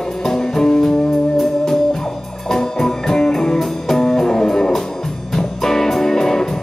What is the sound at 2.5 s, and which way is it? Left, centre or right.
Music, centre.